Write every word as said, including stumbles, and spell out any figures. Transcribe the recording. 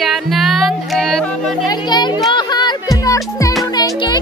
Դիանան, ընկեր Գոհար, գնորդներ ունենք։